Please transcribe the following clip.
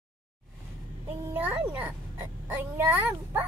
No.